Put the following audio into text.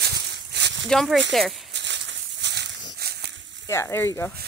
Jump right there. Yeah, there you go.